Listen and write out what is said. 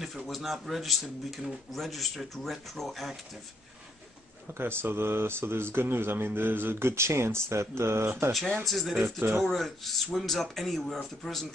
If it was not registered, we can register it retroactive. Okay, so there's good news. I mean, there's a good chance that the chances that if the Torah swims up anywhere, if the person